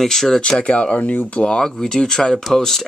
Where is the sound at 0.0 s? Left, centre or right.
Centre.